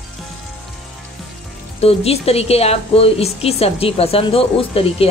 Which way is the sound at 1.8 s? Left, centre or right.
Left.